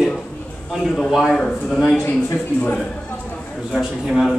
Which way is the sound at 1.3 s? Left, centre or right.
Centre.